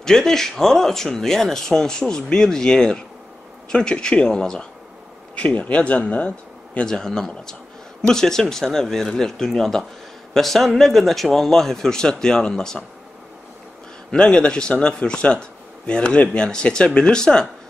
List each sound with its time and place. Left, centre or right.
0.0 s speech: centre
5.3 s speech: left
6.9 s a man's voice: centre
14.1 s speech: centre